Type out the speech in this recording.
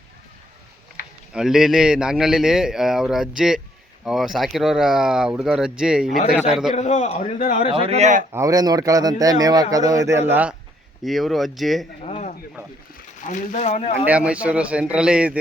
ಹಳ್ಳೀಲಿ ನಾಗನಹಳ್ಳಿಲಿ ಅವ್ರ ಅಜ್ಜಿ, ಸಾಕಿರೋರ ಹುಡುಗವ್ರ ಅಜ್ಜಿ ಇಳಿ ತೆಗಿತಾ ಇರೋದು. ಅವರೇ ನೋಡ್ಕೊಳ್ಳೋದಂತೆ, ಮೇವ್ ಹಾಕೋದು ಇದೆಲ್ಲ. ಇವರು ಅಜ್ಜಿ. ಮಂಡ್ಯ ಮೈಸೂರು ಸೆಂಟ್ರಲ್ಲಿ.